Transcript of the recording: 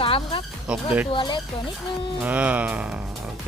3ครับ ตบเด็ก ตัวเล็กกว่านิดนึง โอเค